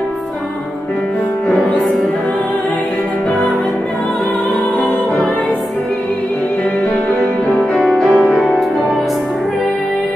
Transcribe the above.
Found, was blind, but now I see. 'Twas